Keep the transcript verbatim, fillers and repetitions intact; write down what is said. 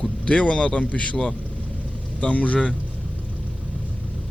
Куди вона там пішла? Там уже.